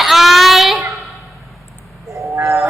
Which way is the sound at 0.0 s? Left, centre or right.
Centre.